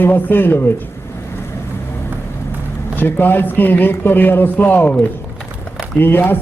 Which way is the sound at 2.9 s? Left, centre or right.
Left.